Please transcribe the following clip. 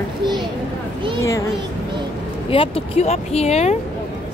Here. Big, big, big. You have to queue up here.